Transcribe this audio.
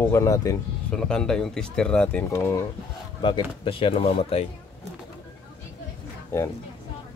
Subukan natin. So nakahanda yung tester natin kung bakit ba siya namamatay. Yan.